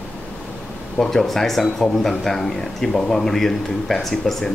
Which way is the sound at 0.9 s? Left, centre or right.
Centre.